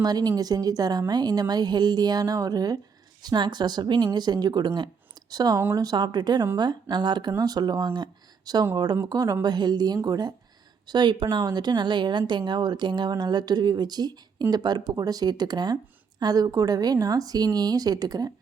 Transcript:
மாதிரி நீங்கள் செஞ்சு தராமல் இந்த மாதிரி ஹெல்த்தியான ஒரு ஸ்நாக்ஸ் ரெசிபி நீங்கள் செஞ்சு கொடுங்க. ஸோ அவங்களும் சாப்பிட்டுட்டு ரொம்ப நல்லாயிருக்குன்னு சொல்லுவாங்க. ஸோ அவங்க உடம்புக்கும் ரொம்ப ஹெல்த்தியும் கூட. ஸோ இப்போ நான் வந்துட்டு நல்லா இளம் தேங்காய் ஒரு தேங்காவை நல்லா துருவி வச்சு இந்த பருப்பு கூட சேர்த்துக்கிறேன். அது கூடவே நான் சீனியையும் சேர்த்துக்கிறேன்.